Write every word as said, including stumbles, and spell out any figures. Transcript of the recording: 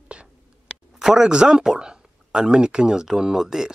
For example, and many Kenyans don't know this,